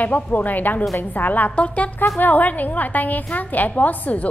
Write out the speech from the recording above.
AirPods Pro này đang được đánh giá là tốt nhất. Khác với hầu hết những loại tai nghe khác thì AirPods sử dụng.